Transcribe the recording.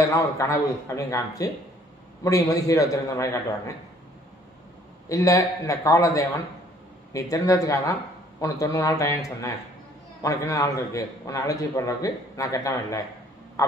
இதெல்லாம் ஒரு கனவு அப்படின்னு காமிச்சு முடியும் போது ஹீரோ திறந்த மாதிரி காட்டுவாங்க. இல்லை, இந்த காலதேவன் நீ திறந்ததுக்காக தான் உனக்கு 90 நாள் டைம்னு சொன்னேன், உனக்கு என்ன நாள் இருக்குது, உன்னை அழைச்சி போடுறதுக்கு நான் கெட்டவன் இல்லை.